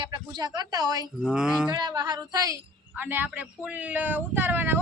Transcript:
આપણે પૂજા કરતા હોય ચડાવવા સારું થઈ અને આપણે ફૂલ ઉતારવાના.